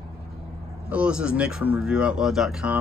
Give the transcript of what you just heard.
Hello, this is Nick from ReviewOutlaw.com.